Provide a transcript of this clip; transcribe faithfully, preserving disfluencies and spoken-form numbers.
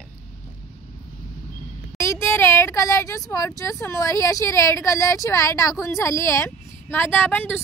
इथे रेड कलरच्या स्पॉटच्या समोर ही अशी रेड कलरची वायर टाकून झाली आहे. मग आता आपण.